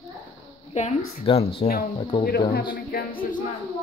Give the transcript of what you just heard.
Guns? Guns, yeah. I call No, we don't guns. Have any guns. There's none.